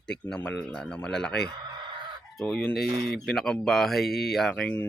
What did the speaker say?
Na malalaki. So yun ay pinakabahay aking.